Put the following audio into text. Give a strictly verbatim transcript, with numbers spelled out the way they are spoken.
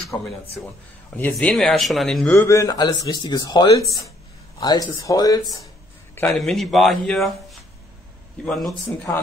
Kombination. Und hier sehen wir ja schon an den Möbeln, alles richtiges Holz, altes Holz, kleine Minibar hier, die man nutzen kann.